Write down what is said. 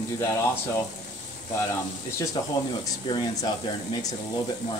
Do that also, but it's just a whole new experience out there, and it makes it a little bit more